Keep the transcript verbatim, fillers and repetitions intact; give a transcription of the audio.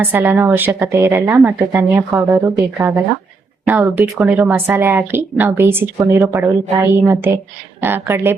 ಮಸಾಲಾನೂ ಅವಶ್ಯಕತೆ ಇರಲ್ಲ ಮತ್ತು ಧನಿಯಾ ಪೌಡರು ಬೇಕಾಗಲ್ಲ. ನಾವು ರುಬ್ಬಿಟ್ಕೊಂಡಿರೋ ಮಸಾಲೆ ಹಾಕಿ, ನಾವು ಬೇಯಿಸಿಟ್ಕೊಂಡಿರೋ ಪಡವಲಕಾಯಿ ಮತ್ತು ಕಡಲೆ.